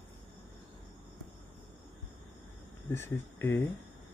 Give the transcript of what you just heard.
This is A.